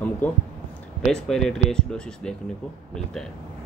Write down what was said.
हमको respiratory acidosis देखने को मिलता है।